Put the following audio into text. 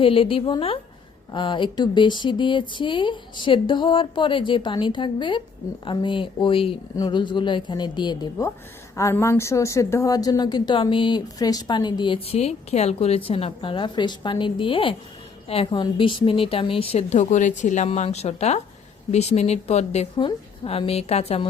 ফেলে দিব না, একটু বেশি দিয়েছি। সেদ্ধ হওয়ার পরে যে পানি থাকবে আমি ওই নুডলসগুলো এখানে দিয়ে দেব। আর মাংস সেদ্ধ হওয়ার জন্য কিন্তু আমি ফ্রেশ পানি দিয়েছি, খেয়াল করেছেন আপনারা। ফ্রেশ পানি দিয়ে এখন 20 মিনিট আমি সেদ্ধ করেছিলাম মাংসটা। 20 মিনিট পর দেখুন আমি কাঁচামরিচ।